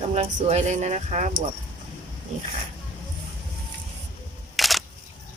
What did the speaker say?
กำลังสวยเลยนะคะ บวบ นี่ค่ะ